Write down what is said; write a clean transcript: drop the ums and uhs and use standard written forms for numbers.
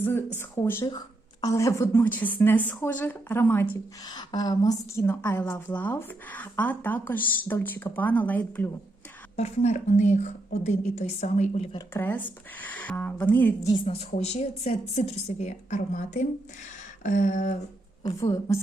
З схожих, але водночас не схожих ароматів Moschino I Love Love, а також Dolce Gabbana Light Blue. Парфумер у них один і той самий, Олівер Кресп. Вони дійсно схожі, це цитрусові аромати. В